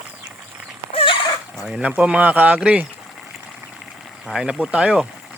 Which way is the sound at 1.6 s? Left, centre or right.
Right.